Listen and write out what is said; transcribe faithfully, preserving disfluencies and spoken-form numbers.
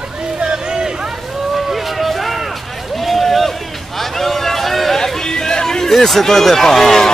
Et c'est un départ.